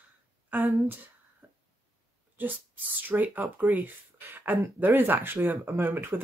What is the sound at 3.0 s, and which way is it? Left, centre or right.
Speech, right.